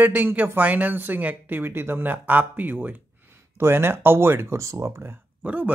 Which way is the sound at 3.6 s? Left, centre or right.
Right.